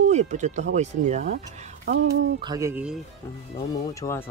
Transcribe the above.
예쁘죠. 또 하고 있습니다. 아우, 가격이 너무 좋아서.